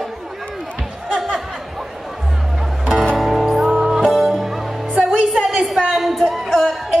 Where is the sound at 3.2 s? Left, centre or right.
Centre.